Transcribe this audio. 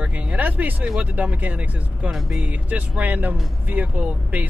And that's basically what the Dumb Mechanics is going to be. Just random vehicle-based.